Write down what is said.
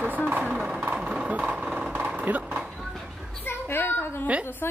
上升的。别动。哎，它怎么只剩？